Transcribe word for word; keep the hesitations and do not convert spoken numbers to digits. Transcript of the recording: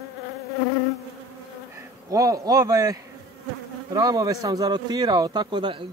O, ove ramove sam zarotirao, tako da.